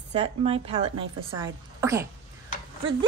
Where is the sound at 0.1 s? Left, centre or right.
Right.